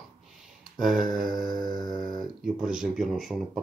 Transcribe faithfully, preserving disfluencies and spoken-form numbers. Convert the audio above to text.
Eh, io per esempio non sono.